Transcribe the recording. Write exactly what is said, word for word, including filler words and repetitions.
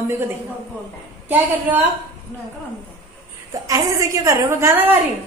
Mummy को देखो क्या कर रहे हो आप, तो ऐसे ऐसे क्यों कर रहे हो? मैं गाना गा रही हूँ।